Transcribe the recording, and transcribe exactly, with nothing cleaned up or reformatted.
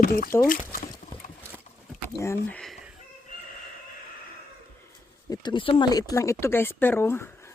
Dito. Yan. Itong isa, maliit lang ito, guys, pero.